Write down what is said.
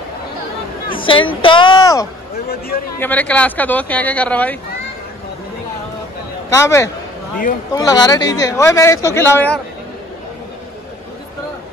CentOS, ये मेरे class का दोस्त यहाँ क्या कर रहा है भाई? कहाँ पे तुम लगा रहे डीजे? ओए मेरे इसको खिलाओ यार।